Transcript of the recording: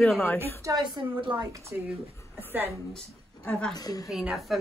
Real life. If Dyson would like to send a vacuum cleaner for